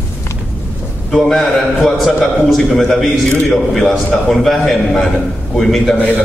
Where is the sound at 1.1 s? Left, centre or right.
Centre.